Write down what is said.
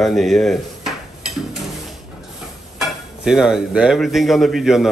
Honey, yes. Sina, everything on the video now.